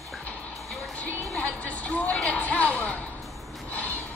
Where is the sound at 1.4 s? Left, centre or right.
Left.